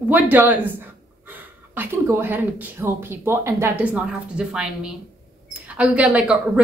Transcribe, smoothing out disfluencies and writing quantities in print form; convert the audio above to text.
What does? I can go ahead and kill people and that does not have to define me. I could get like a